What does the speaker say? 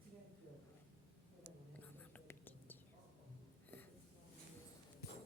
Leonardo.